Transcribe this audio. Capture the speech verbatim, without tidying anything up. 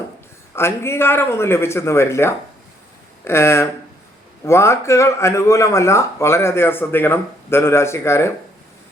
അംഗീകാരമൊന്നും ലഭിച്ചെന്ന് വരില്ല. വാക്കുകൾ അനുകൂലമല്ല, വളരെയധികം ശ്രദ്ധിക്കണം ധനുരാശിക്കാർ.